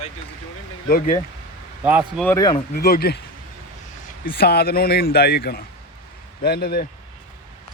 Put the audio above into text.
നോക്കിയേ, റാസ്ബെറിയാണ് ഇത്. നോക്കിയേ, ഈ സാധനമാണ് ഉണ്ടായിക്കണം. ഇതെന്റെ.